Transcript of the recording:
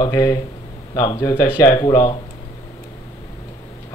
OK，那我们就再下一步喽。